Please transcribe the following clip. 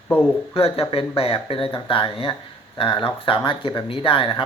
ปลูกเพื่อจะเป็นแบบเป็นอะไรต่างๆ อย่างเงี้ยเราสามารถเก็บแบบนี้ได้นะครับ